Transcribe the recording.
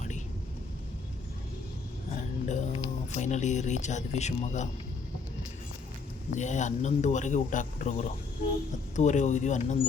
ಮಾಡಿ. And finally reach ಆದ್ವಿ ಶಿವಮೊಗ್ಗ. 11:30ಗೆ ಊಟ ಹಾಕ್ಬಿಟ್ರು ಗುರು. 10:30 ಹೋಗಿದ್ವಿ, 11.